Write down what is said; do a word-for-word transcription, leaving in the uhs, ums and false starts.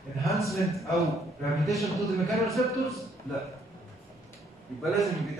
Enhancement أو rehabilitation to the mechanoreceptors؟ لا. يبقى لازم.